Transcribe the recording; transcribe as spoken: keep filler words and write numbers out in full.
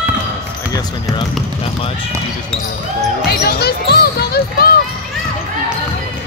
I guess when you're up that much, you just want to run plays. Hey, don't lose the ball! Don't lose the ball!